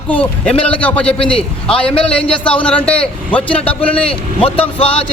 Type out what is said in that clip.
ఎమ్మెల్యేలకి అప్పచెప్పింది. ఆ ఎమ్మెల్యేలు ఏం చేస్తూ ఉన్నారంటే వచ్చిన డబ్బులని మొత్తం స్వాహా.